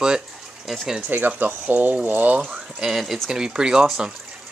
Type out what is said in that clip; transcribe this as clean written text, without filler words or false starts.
And it's going to take up the whole wall, and it's going to be pretty awesome.